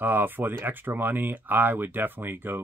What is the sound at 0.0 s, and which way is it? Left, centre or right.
Speech, right.